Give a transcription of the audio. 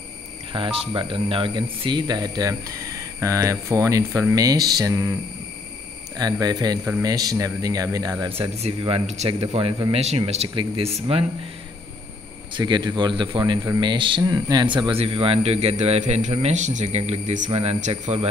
Hash button. Now you can see that phone information and Wi-Fi information, everything have been arrived. So if you want to check the phone information, you must click this one. So you get all the phone information. And suppose if you want to get the Wi-Fi information, so you can click this one and check for